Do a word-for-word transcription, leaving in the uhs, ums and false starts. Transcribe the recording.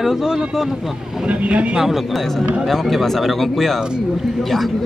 Los dos, los dos, los dos. Vamos los dos. Esa. Veamos qué pasa, pero con cuidado. Ya.